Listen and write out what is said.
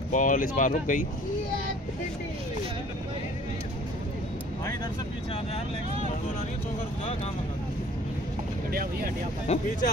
Ball इस बार रुक गई।